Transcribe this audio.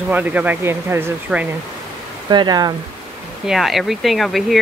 I wanted to go back in because it's raining. But yeah, everything over here.